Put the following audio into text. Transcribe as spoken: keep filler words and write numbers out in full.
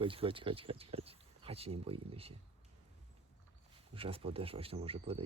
Chodź, chodź, chodź, chodź, chodź. Chodź, nie boimy się. Już raz podeszłaś, to może podejść.